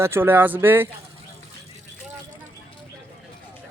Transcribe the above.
চলে আসবে।